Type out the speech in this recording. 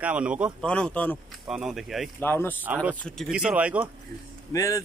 कहाँ भन्नुभएको? तनहुँ। तनहुँदेखि है। ल आउनुहोस्। हाम्रो छुट्टीको किशोर भाइको। मेरो।